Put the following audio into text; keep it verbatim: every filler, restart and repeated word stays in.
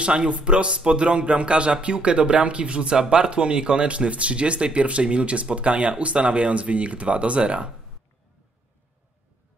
Wprost spod rąk bramkarza piłkę do bramki wrzuca Bartłomiej Koneczny w trzydziestej pierwszej minucie spotkania, ustanawiając wynik dwa do zera.